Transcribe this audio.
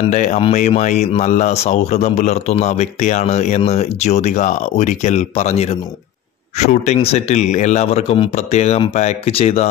തന്റെ അമ്മയുമായി നല്ല സൗഹൃദം പുലർത്തുന്ന വ്യക്തിയാണ് എന്ന് ജ്യോതിക ഒരിക്കൽ പറഞ്ഞിരുന്നു. ഷൂട്ടിംഗ് സെറ്റിൽ എല്ലാവർക്കും പ്രത്യേകം പാക്ക് ചെയ്ത